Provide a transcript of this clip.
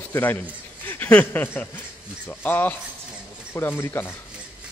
降ってないのに。実は、ああ、これは無理かな。